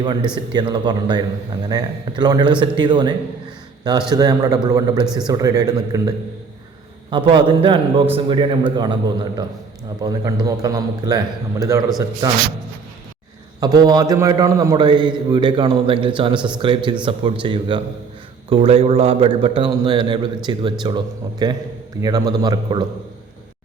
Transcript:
വണ്ടി സെറ്റ് ചെയ്യാന്നുള്ള പറഞ്ഞിട്ടുണ്ടായിരുന്നു. അങ്ങനെ മറ്റുള്ള വണ്ടികളൊക്കെ സെറ്റ് ചെയ്ത് പോനെ ലാസ്റ്റ് ഇത് നമ്മുടെ 11666 ഇവിടെ റെഡി ആയിട്ട് നിൽക്കുന്നുണ്ട്. അപ്പോൾ അതിന്റെ അൺബോക്സിങ് വീഡിയോ ആണ് നമ്മൾ കാണാൻ പോകുന്നത് കേട്ടോ. അപ്പോൾ ഒന്ന് കണ്ടു നോക്കാം നമുക്കല്ലേ. നമ്മളിത് അവിടെ സെറ്റാണ്. അപ്പോൾ ആദ്യമായിട്ടാണ് നമ്മുടെ ഈ വീഡിയോ കാണുന്നതെങ്കിൽ ചാനൽ സബ്സ്ക്രൈബ് ചെയ്ത് സപ്പോർട്ട് ചെയ്യുക. കൂടെയുള്ള ആ ബെൽ ബട്ടൺ ഒന്ന് എനേബിൾ ചെയ്ത് വെച്ചോളൂ. ഓക്കെ, പിന്നീട് നമ്മൾ മറക്കുള്ളൂ.